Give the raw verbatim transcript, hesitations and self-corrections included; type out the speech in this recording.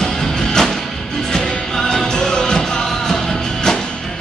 Take my world apart.